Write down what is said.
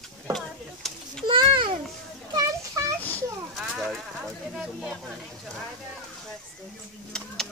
Mom, come touch it.